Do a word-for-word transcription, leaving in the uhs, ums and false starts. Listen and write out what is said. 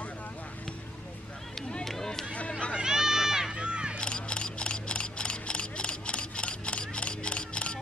Come on, girls.